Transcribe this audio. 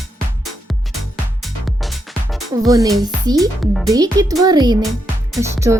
Вони всі дикі тварини, що